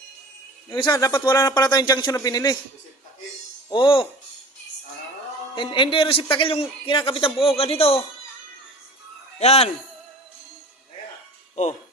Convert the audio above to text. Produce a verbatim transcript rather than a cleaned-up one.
Yung isa, dapat wala na pala tayong junction na binili. Oo. Hin- Hindi receptacle yung kinakabit ang buo. Ganito. Yan. Oh.